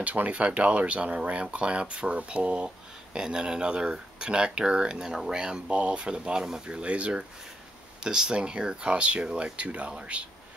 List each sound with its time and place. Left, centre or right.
0.0 s speech: right